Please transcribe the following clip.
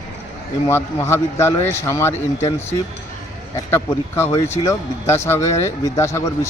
এই মহাবিদ্যালয়ে summer internship একটা পরীক্ষা হয়েছিল বিদ্যাসাগর।